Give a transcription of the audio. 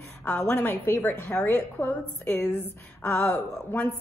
One of my favorite Harriet quotes is, once